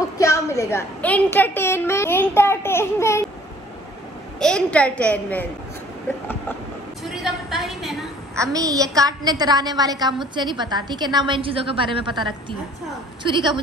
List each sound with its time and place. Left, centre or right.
0.2 s a woman's voice: centre
4.4 s a woman's voice: centre
7.2 s a sound: centre
8.4 s a woman's voice: centre